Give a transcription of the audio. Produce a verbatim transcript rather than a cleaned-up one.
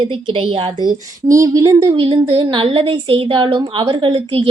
கிடையாது. நீ விழுந்து விழுந்து நல்லதை செய்தாலும் அவர்களுக்கு.